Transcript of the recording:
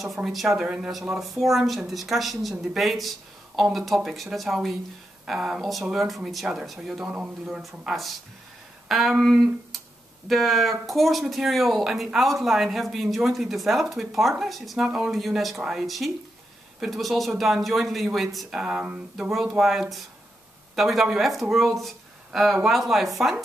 From each other, and there's a lot of forums and discussions and debates on the topic. So that's how we also learn from each other. So you don't only learn from us. The course material and the outline have been jointly developed with partners. It's not only UNESCO IHE, but it was also done jointly with the Worldwide WWF, the World Wildlife Fund.